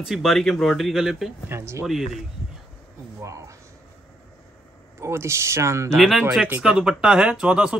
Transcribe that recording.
बारीक एम्ब्रॉयडरी गले पे। हाँ जी। और ये देखिए, वाह, बहुत ही शानदार लिनन चेक्स का दुपट्टा है, 1400।